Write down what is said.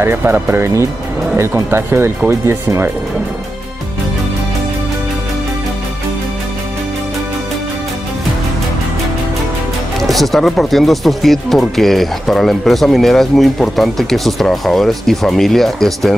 Para prevenir el contagio del COVID-19. Se están repartiendo estos kits porque para la empresa minera es muy importante que sus trabajadores y familia estén